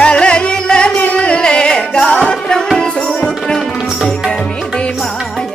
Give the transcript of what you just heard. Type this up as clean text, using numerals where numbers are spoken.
కలయిల నిల్లే గాత్రం సూత్రం జగమిది మాయ.